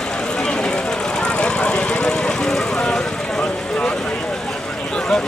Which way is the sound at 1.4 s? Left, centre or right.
Left.